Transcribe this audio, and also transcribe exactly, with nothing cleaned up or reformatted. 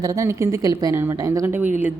తర్వాత నేను కిందికి వెళ్ళిపోయాను అనమాట. ఎందుకంటే వీళ్ళు.